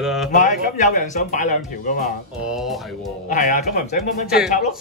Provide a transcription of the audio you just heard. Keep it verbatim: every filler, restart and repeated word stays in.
唔係，咁有人想擺兩條噶嘛？哦，係喎。係啊，咁咪唔使掹掹插插咯。